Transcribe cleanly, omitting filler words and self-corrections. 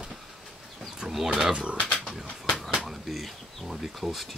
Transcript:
from whatever. You know, Father, I want to be close to